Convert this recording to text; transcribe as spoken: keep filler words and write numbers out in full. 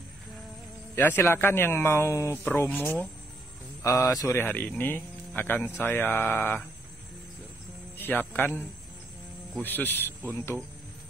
Ya, silakan yang mau promo uh, sore hari ini akan saya siapkan khusus untuk.